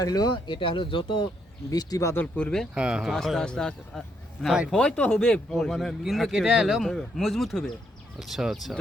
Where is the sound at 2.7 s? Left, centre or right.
Centre.